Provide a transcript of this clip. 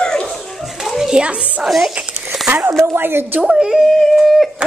Yeah, Sonic. I don't know why you're doing it.